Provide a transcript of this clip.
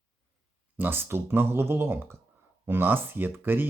Наступна головоломка. У нас є така.